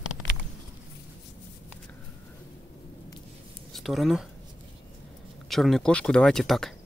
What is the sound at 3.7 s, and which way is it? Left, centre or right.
Speech, centre.